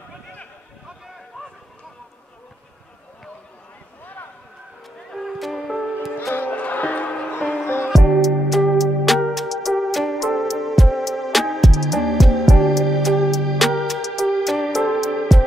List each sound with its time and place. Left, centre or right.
4.0 s a sound: left
5.1 s music: centre
6.3 s music: left
7.9 s music: centre